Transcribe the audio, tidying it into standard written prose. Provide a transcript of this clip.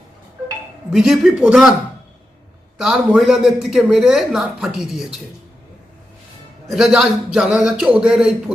BJP প্রধান তার মহিলা নেত্রীকে মেরে নাক ফাটিয়ে দিয়েছে। এটা যা জানা যাচ্ছে ওদের এই।